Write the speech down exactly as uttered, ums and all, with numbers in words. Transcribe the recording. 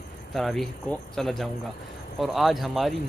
तरावीह को चला जाऊँगा। और आज हमारी।